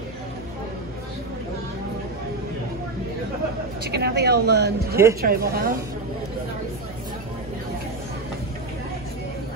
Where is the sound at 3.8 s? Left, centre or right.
Right.